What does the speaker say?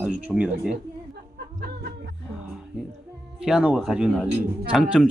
아주 조밀하게. 피아노가 가지고 있는 아주 장점.